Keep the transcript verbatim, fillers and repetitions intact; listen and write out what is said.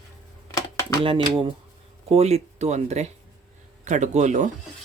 ಇಲ್ಲ ನೀವು ಕೋಲಿತ್ತು ಅಂದರೆ ಕಡ್ಗೋಲು.